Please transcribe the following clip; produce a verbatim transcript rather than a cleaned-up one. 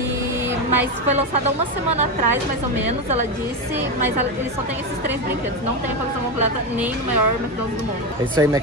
E, mas foi lançada uma semana atrás, mais ou menos, ela disse, mas ela, ele só tem esses três brinquedos, não tem a coleção completa nem no maior McDonald's do mundo. É isso aí,.